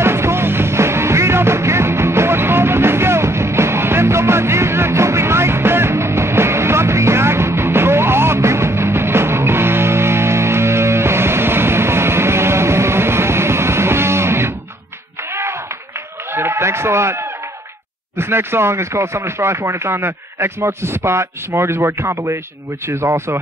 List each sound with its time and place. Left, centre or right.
0.0 s music: right
16.3 s a sound: right
18.1 s speech: right